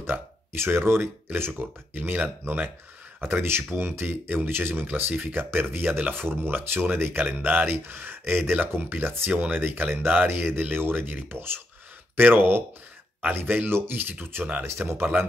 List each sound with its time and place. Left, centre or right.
0.0 s speech: right
14.6 s speech: right